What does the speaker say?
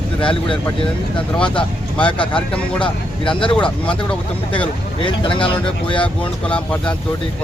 Rally కూడా ఏర్పాటు చేయడం. దాని తర్వాత మా యొక్క కార్యక్రమం కూడా వీరందరూ కూడా మేమంతా కూడా ఒక 9 తెగలు ఏ తెలంగాణలో కోయ, గోండు, కొలాం, పర్దాన్, తోటి.